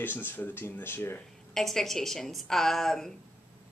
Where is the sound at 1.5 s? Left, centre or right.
Centre.